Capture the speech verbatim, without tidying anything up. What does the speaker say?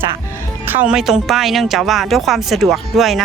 จะเข้าไม่ตรงป้ายเนื่องจากว่าด้วยความสะดวกด้วยนะ。